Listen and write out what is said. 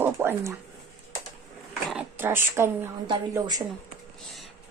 Upuan niya. Trash can niya. Ang dami lotion, oh.